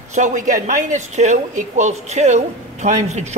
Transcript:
So we get minus 2 equals 2 times the